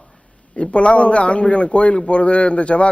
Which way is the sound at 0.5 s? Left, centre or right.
Left.